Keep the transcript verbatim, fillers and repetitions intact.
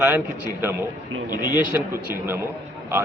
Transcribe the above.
వ్యవసాయానికి చిహ్నము, ఇరిగేషన్కు చిహ్నము. ఆ.